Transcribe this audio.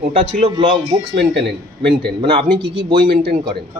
ওটা ছিল block books maintain, মানে আপনি কি কি বই মেনটেন করেন?